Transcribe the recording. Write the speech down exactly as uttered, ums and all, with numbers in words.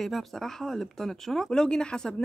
جايباها بصراحة لبطانه شنط، ولو جينا حسبناها.